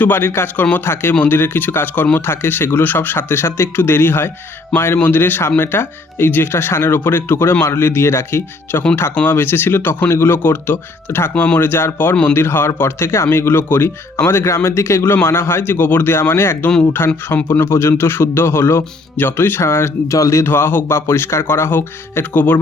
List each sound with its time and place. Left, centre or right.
0.0 s speech: left